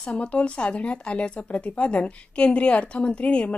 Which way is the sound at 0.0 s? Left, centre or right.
Left.